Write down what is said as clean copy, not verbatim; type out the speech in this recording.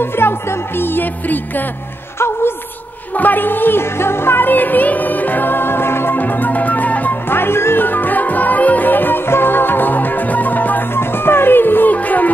Vreau să-mi fie frică. Auzi, Marinică, Marinică, Marinică, Marinică, Marinică.